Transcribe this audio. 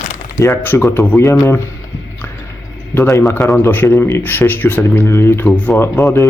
Jak przygotowujemy? Dodaj makaron do 600 ml wody.